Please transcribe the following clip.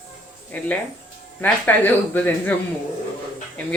એટલે નાસ્તા જેવું જ બધાને જમવું. એમ.